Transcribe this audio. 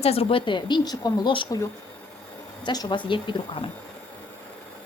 Це зробити вінчиком, ложкою, це, що у вас є під руками.